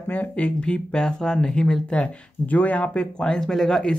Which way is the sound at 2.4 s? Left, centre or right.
Left.